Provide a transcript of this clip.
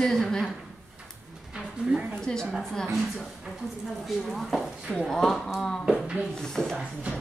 这是什么呀？这是什么字啊？火。火啊。